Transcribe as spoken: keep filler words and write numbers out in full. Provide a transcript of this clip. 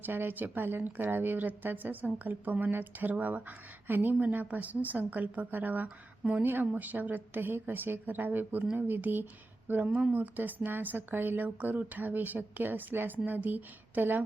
आचाराचे पालन करावे. व्रताचा संकल्प मनात ठरवावा आणि मनापासून संकल्प करावा. मौनी अमावस्या व्रत हे कसे करावे? पूर्ण विधी. ब्रह्ममुहूर्त स्नान. सकाळी लवकर उठावे. शक्य असल्यास नदी, तलाव.